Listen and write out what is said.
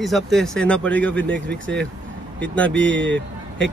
इस हफ्ते सहना पड़ेगा, फिर नेक्स्ट वीक से इतना भी।